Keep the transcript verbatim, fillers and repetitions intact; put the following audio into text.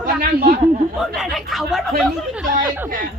มานั่งบ่ พวกนั้นให้เขาว่า เฮ้ยมึงจอยแขก